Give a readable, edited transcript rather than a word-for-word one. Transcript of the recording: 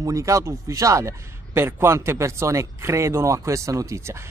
Comunicato ufficiale per quante persone credono a questa notizia.